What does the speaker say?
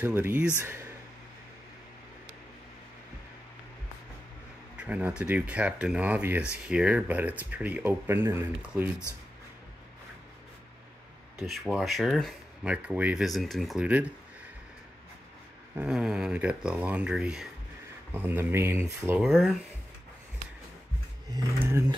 Utilities. Try not to do Captain Obvious here, but it's pretty open and includes dishwasher. Microwave isn't included. I got the laundry on the main floor. And